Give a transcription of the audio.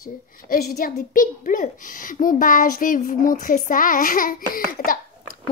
Je veux dire des pics bleus. Bon bah je vais vous montrer ça. Attends.